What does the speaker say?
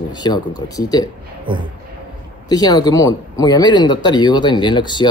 平野君から聞いて、で、平野君も、もう辞めるんだったら夕方に連絡しや。